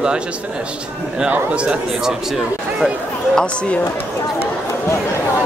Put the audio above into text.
I just finished, and I'll post that to YouTube too. All right, I'll see ya.